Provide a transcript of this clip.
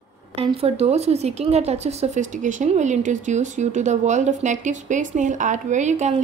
And for those who are seeking a touch of sophistication, we'll introduce you to the world of negative space nail art, where you can